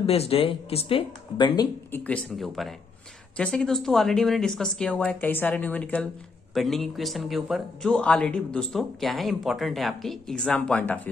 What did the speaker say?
Based है किस पे, बेंडिंग इक्वेशन के ऊपर है। जैसे कि दोस्तों ऑलरेडी मैंने डिस्कस किया हुआ है कई सारे numerical bending equation के ऊपर, जो ऑलरेडी दोस्तों क्या है, इंपॉर्टेंट है आपके exam point of view.